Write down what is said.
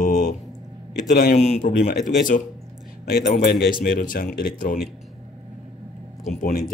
Ito lang yung problema. Ito guys, oh. Nakita mo ba yan guys? Meron siyang electronic component.